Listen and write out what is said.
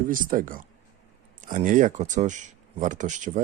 Oczywistego, a nie jako coś wartościowego.